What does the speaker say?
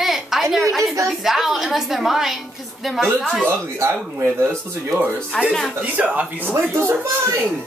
I didn't put these out unless they're mine, because they're my size. Those are too ugly. I wouldn't wear those. Those are yours. I don't know. These are obviously Wait, those are mine.